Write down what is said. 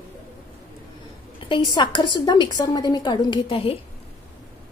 आता ही साखर सुद्धा मिक्सरमध्ये मी काढून घेत आहे.